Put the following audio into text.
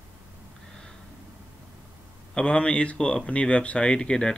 अब हम इसको अपनी वेबसाइट के डाटा।